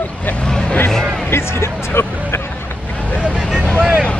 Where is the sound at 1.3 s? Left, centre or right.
Left.